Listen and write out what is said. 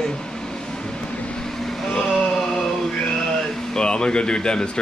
Oh God. Well, I'm going to go do a demonstration.